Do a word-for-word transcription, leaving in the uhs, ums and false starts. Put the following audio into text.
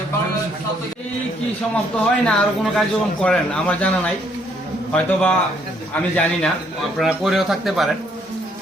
কি সমাপ্ত হয় না আর কোনো কার্যক্রম করেন আমার জানা নাই, হয়তোবা আমি জানি না, আপনারা করেও থাকতে পারেন।